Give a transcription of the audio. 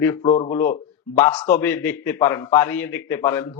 Floor গুলো বাস্তবে দেখতে পারেন, পাড়িয়ে দেখতে পারেন।